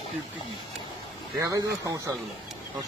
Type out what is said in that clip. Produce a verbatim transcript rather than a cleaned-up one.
কি কি দেখা যায় কোনো সমস্যাগুলো।